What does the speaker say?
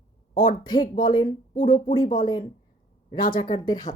অর্ধেক বলেন, পুরোপুরি বলেন, রাজাকারদের হাতে।